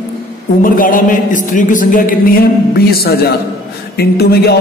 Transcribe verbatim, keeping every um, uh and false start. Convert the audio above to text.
उमरगाड़ा में स्त्रियों की संख्या कितनी है? बीस हजार। इंटू में क्या?